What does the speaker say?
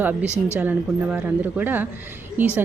అభ్యసించాలనుకున్న వారందరూ కూడా ఈ.